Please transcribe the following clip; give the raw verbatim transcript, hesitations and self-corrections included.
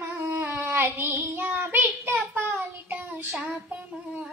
అది ఆ బిడ్డ పాలిట శాపమా.